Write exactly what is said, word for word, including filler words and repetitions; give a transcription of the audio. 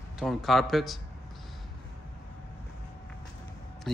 Tone carpets.